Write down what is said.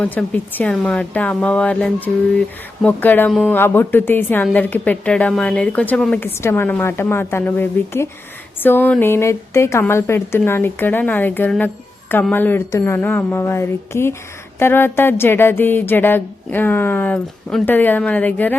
కొంచెం పిచ్చి అనమాట. అమ్మవార్లను మొక్కడము, ఆ బొట్టు తీసి అందరికీ పెట్టడం అనేది కొంచెం ఆమెకి ఇష్టం అనమాట మా తను బేబీకి. సో నేనైతే కమ్మలు పెడుతున్నాను ఇక్కడ, నా దగ్గర ఉన్న కమ్మలు పెడుతున్నాను అమ్మవారికి. తర్వాత జడ ఉంటుంది కదా మన దగ్గర.